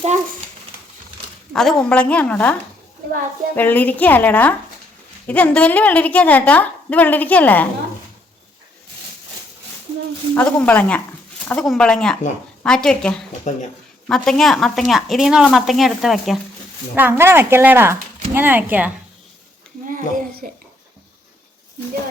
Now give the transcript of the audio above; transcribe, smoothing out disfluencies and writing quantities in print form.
അത് കുമ്പളങ്ങയാണോടാ? വെള്ളിരിക്കല്ലേടാ? ഇത് എന്ത് വലിയ വെള്ളരിക്കാ ചേട്ടാ? ഇത് വെള്ളരിക്കല്ലേ? അത് കുമ്പളങ്ങ, അത് കുമ്പളങ്ങ. മാറ്റി വെക്ക. മത്തങ്ങ. മത്തങ്ങ, മത്തങ്ങ. ഇതിൽ നിന്നുള്ള മത്തങ്ങ എടുത്ത് വെക്ക. എടാ, അങ്ങനെ വെക്കല്ലേടാ, ഇങ്ങനെ വെക്ക.